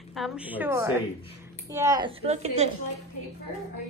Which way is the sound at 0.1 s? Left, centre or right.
Centre.